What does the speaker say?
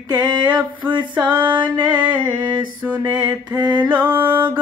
के अफसाने सुने थे लोगों।